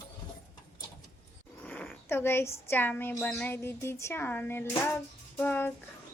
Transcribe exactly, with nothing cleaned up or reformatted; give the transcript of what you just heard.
તો ગાઈસ, ચા મેં બનાવી દીધી છે અને લગભગ.